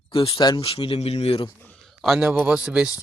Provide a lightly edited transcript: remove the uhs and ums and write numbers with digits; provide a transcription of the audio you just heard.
Göstermiş miydim bilmiyorum. Anne babası besliyor.